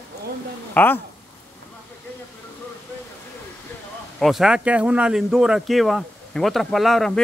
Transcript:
¿Ah? O sea que es una lindura aquí, va. En otras palabras, mire.